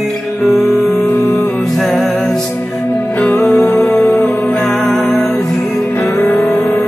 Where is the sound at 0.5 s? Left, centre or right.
Centre.